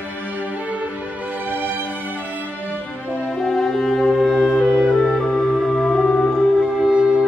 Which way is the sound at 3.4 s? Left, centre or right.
Centre.